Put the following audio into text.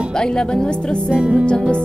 Bailaba en nuestro ser luchando.